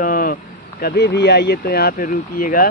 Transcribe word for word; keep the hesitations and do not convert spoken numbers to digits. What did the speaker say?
तो कभी भी आइए तो यहाँ पे रुकिएगा।